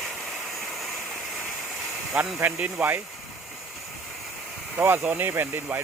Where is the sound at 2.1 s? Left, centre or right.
Centre.